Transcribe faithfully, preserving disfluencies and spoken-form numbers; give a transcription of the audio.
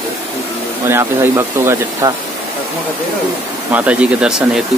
और यहाँ पे सभी भक्तों का जत्था माता जी के दर्शन हेतु।